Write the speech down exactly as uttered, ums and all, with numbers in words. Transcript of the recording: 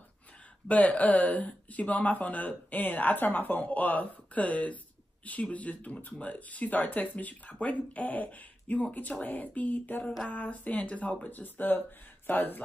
But uh, she blowing my phone up, and I turned my phone off because she was just doing too much. She started texting me. She was like, where you at? You gonna get your ass beat, da da da, saying just a whole bunch of stuff. So I was just like,